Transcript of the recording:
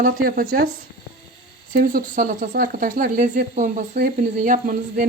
Salata yapacağız. Semizotu salatası arkadaşlar, lezzet bombası. Hepinizin yapmanızı.